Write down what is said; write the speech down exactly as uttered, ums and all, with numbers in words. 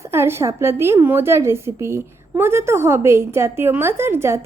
আর শাপলা দিয়ে মজার রেসিপি। মজা তো হবেই, জাতীয় মাছ আর জাতীয়।